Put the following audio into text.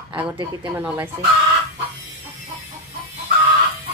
আগতে কেইটামান ওলাইছে।